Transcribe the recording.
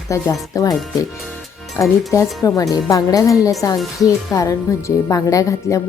जास्त वाढते. आणि त्याचप्रमाणे बांगड्या घालण्याचं आणखी एक कारण म्हणजे बांगड्या घातल्यामुळे.